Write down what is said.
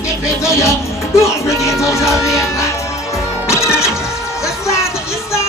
Give it to you. Don't bring it to Jamaica. You start.